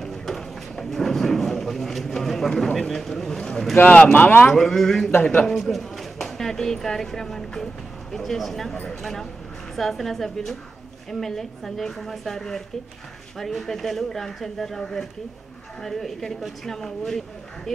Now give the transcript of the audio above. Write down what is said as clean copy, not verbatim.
ఇంకా మామ నాటి ఈ కార్యక్రమానికి ఇచ్చేసిన మన శాసనసభ్యులు ఎమ్మెల్యే సంజయ్ కుమార్ సార్ గారికి మరియు పెద్దలు రామచంద్రరావు గారికి మరియు ఇక్కడికి వచ్చిన మా ఊరి.